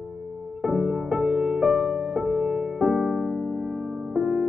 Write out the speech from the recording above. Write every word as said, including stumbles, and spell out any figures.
(no speech)